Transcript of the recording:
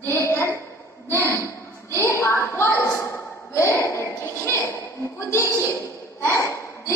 They and them. They are boys. वे लड़के हैं, उनको देखिए। And.